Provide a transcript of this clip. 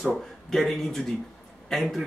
So getting into the entry